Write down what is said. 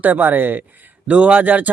পারে। 2000।